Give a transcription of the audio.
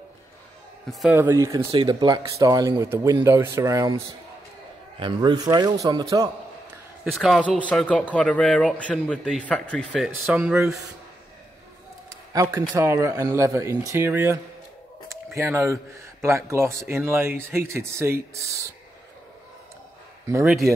And further you can see the black styling with the window surrounds and roof rails on the top. This car's also got quite a rare option with the factory fit sunroof, Alcantara and leather interior, piano black gloss inlays, heated seats, Meridian.